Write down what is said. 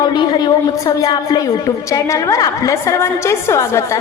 माऊली हरिओम उत्सव या आपल्या यूट्यूब चॅनलवर आपल्या सर्वांचे स्वागत आहे.